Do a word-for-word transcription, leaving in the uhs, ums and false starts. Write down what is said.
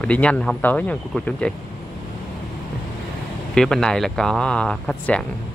Mình đi nhanh không tới nha quý cô chú anh chị. Phía bên này là có khách sạn.